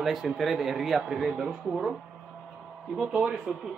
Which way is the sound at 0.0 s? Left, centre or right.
Centre.